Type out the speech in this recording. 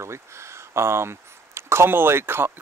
Early. Comole.